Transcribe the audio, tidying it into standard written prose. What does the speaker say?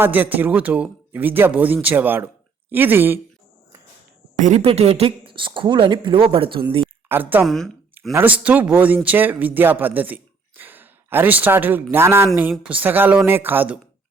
మధ్య తిరుగుతూ విద్య బోధించేవాడు. ఇది పెరిపెటేటిక్ స్కూల్ అని పిలువబడుతుంది. అర్థం నడుస్తూ బోధించే విద్యా పద్ధతి. అరిస్టాటిల్ జ్ఞానాన్ని పుస్తకాల్లోనే కాదు,